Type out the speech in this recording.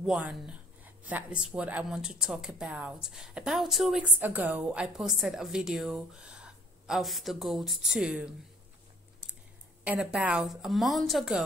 One. That is what I want to talk about. About 2 weeks ago, I posted a video of the Gold 2. And about a month ago,